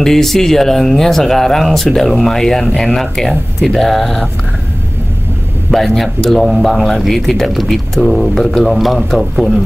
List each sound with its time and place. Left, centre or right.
0.0 s speech: centre
5.7 s speech: centre